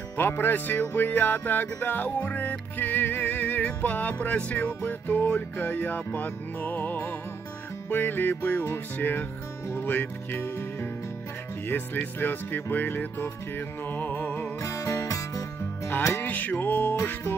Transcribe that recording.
Попросил бы я тогда у рыбки, попросил бы только я под дно, были бы у всех улыбки, если слезки были, то в кино. А еще что?